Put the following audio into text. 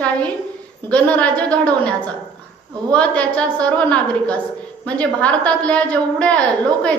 गणराज्य घडवण्याचा व त्याच्या सर्व नागरिकास, म्हणजे भारतातल्या जेवढ्या लोक आहेत.